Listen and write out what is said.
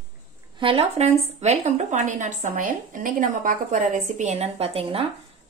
Hello friends, welcome to Pandi Nadu சமையல். இன்னைக்கு நம்ம பார்க்க போகிற ரெசிபி என்னன்னு பார்த்தீங்கன்னா,